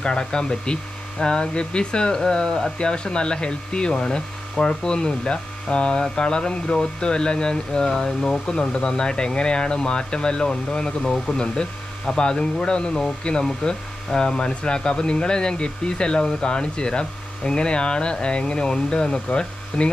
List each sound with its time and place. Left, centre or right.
0.0 s speech: centre